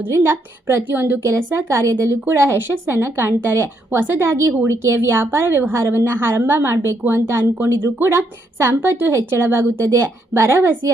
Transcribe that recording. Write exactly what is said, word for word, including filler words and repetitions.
ಪ್ರತಿಯೊಂದು ಕೆಲಸ ಕಾರ್ಯದಲ್ಲೂ ಕೂಡ ಯಶಸ್ಸನ್ನು ಕಾಣ್ತಾರೆ. ಹೊಸದಾಗಿ ಹೂಡಿಕೆ, ವ್ಯಾಪಾರ ವ್ಯವಹಾರವನ್ನು ಆರಂಭ ಮಾಡಬೇಕು ಅಂತ ಅಂದ್ಕೊಂಡಿದ್ರು ಕೂಡ ಸಂಪತ್ತು ಹೆಚ್ಚಳವಾಗುತ್ತದೆ. ಭರವಸೆಯ.